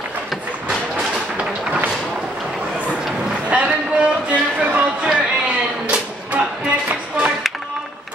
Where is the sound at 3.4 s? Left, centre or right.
Right.